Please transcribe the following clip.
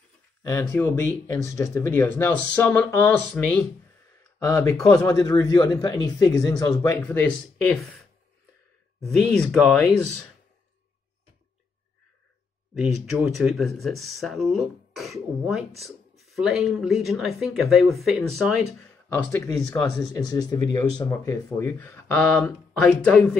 And he will be in suggested videos. Now, someone asked me, because when I did the review, I didn't put any figures in, so I was waiting for this, if these guys, these Joy to the Saluk White Flame Legion, I think, if they would fit inside. I'll stick these guys in suggested videos somewhere up here for you. I don't think